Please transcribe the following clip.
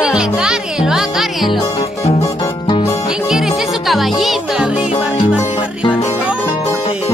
Cárguenlo, cárguenlo. ¿Quién quiere ser su caballito? Arriba, arriba, arriba, arriba, arriba.